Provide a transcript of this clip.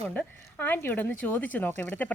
ഉണ്ട്. ആൻറ്റിയോടൊന്ന് ചോദിച്ചു നോക്കാം ഇവിടുത്തെ.